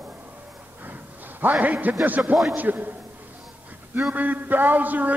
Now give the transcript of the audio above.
I hate to disappoint you. You mean Bowser?